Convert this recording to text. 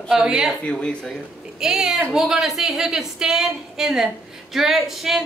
Oh yeah. A few weeks, I guess. And we're going to see who can stand in the direction.